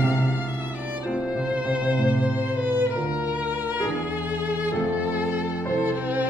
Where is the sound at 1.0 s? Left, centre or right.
Right.